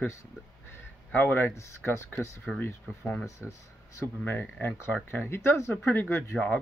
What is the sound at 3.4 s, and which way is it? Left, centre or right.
Speech, left.